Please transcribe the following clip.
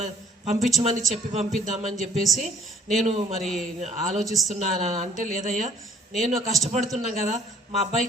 పంపించమని చెప్పి పంపిద్దామని చెప్పేసి నేను మరి ఆలోచిస్తున్నాను. అంటే లేదయ్యా, నేను కష్టపడుతున్నా కదా, మా అబ్బాయి.